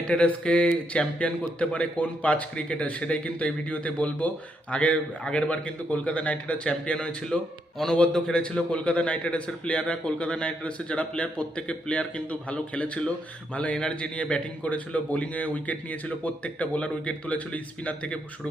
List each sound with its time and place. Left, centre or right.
0.0 s a man's voice: left
8.1 s a man's voice: centre